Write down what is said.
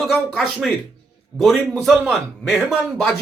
পহেলগাঁও কাশ্মীর, গরিব মুসলমান মেহমান বাজি।